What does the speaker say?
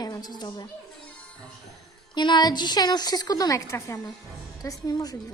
Nie wiem, co zrobię. Nie no, ale dzisiaj no wszystko domek trafiamy. To jest niemożliwe.